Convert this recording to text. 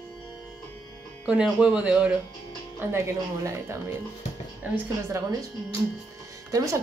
Con el huevo de oro. Anda que no mola, también. A mí es que los dragones. Tenemos al